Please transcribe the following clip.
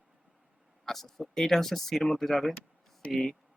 আচ্ছা, তো এইটা হচ্ছে সির মধ্যে যাবে, সি।